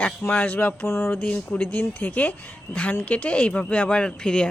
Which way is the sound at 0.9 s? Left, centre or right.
Left.